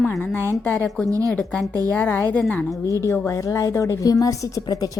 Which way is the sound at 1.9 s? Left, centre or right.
Centre.